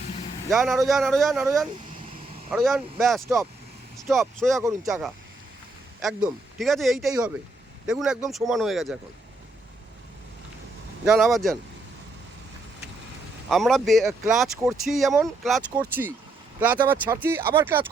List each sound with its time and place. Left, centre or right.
0.5 s speech: centre
11.0 s speech: centre
13.5 s speech: centre